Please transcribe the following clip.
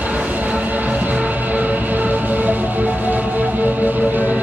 (no speech)